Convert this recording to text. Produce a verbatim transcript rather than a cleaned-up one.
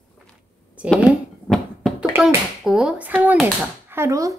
이제 뚜껑 닫고 상온에서 하루.